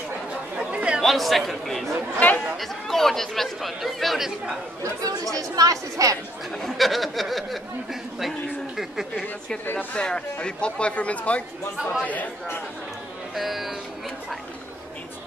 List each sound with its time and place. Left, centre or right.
0.6 s chatter: centre
1.0 s speech: centre
2.1 s speech: left
2.5 s speech: centre
5.0 s speech: right
6.5 s speech: centre
9.9 s speech: centre
13.3 s speech: centre